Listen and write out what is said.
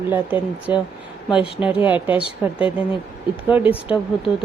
त्यांचं machinery attach करतायत आणि इतकं डिस्टर्ब होत होतं.